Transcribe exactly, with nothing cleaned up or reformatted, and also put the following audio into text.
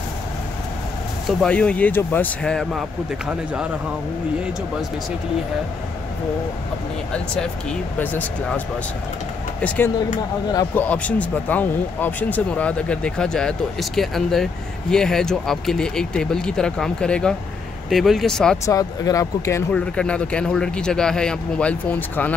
तो भाइयों, ये जो बस है मैं आपको दिखाने जा रहा हूँ, ये जो बस बेसिकली है वो अपनी अल सैफ की बिज़नेस क्लास बस है। इसके अंदर मैं अगर आपको ऑप्शंस बताऊं, ऑप्शन से मुराद अगर देखा जाए तो इसके अंदर ये है जो आपके लिए एक टेबल की तरह काम करेगा। टेबल के साथ साथ अगर आपको can holder करना है तो can holder की जगह है, यहाँ पर मोबाइल फ़ोन्स, खाना।